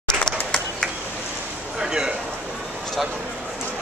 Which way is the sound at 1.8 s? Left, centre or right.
Centre.